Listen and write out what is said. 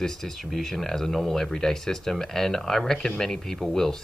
This distribution as a normal everyday system, and I reckon many people will.